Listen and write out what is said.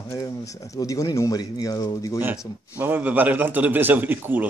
Lo dicono i numeri, mica lo dico io, insomma. Ma a me mi pare tanto di presa per il culo.